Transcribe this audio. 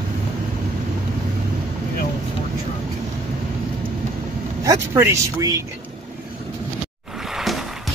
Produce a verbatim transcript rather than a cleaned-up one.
The old Ford truck. That's pretty sweet.